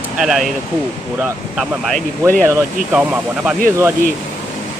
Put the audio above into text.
အဲ့ဒါလေးတစ်ခုကိုတော့တောင်းပန်ပါတယ်။ဒီပွဲလေးကတော့ကြည့်ကောင်းပါပေါ့နော်။ဘာဖြစ်လို့ဆိုတော့ဒီ